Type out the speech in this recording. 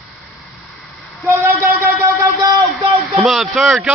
Go, go, go, go, go, go, go, go, go! Come on, third, go!